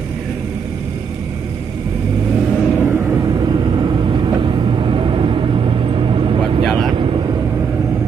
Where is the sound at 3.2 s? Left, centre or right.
Right.